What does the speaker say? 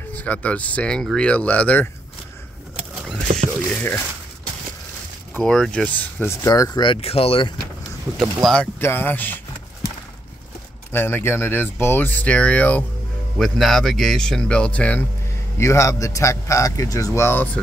It's got those sangria leather. I'll show you here. Gorgeous, this dark red color with the black dash. And again, it is Bose stereo with navigation built in. You have the tech package as well, so